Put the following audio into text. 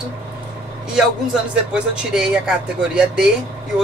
E alguns anos depois eu tirei a categoria D e hoje